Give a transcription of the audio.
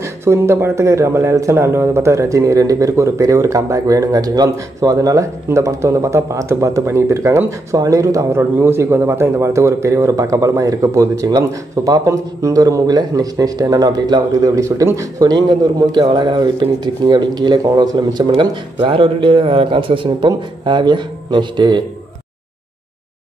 So இந்த படத்துக்கு நம்ம நெல்சன் அண்ட் வந்து பார்த்தா ரஜினி ரெண்டு பேருக்கு ஒரு பெரிய ஒரு கம்பேக் வேணுங்க வச்சுக்கலாம். ஸோ அதனால் இந்த படத்தை வந்து பார்த்தா பார்த்து பார்த்து பண்ணிட்டு இருக்காங்க. ஸோ அனிருத் அவரோட மியூசிக் வந்து பார்த்தா இந்த படத்துக்கு ஒரு பெரிய ஒரு பக்கபலமாக இருக்க போகுதுச்சுங்களா. ஸோ பார்ப்போம் இந்த ஒரு மூவியில் நெக்ஸ்ட் என்னென்ன அப்டேட்லாம் வருது அப்படின்னு சொல்லிட்டு. ஸோ நீங்கள் இந்த ஒரு மூவிக்கு அழகாக வெயிட் பண்ணிட்டு இருக்கீங்க அப்படின்னு கீழே காமெண்ட்ஸில் மென்ஷன் பண்ணுங்க. வேற ஒரு கான்சர்வேஷன் இருப்போம். Have a next day.